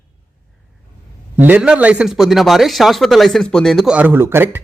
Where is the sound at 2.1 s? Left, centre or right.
Centre.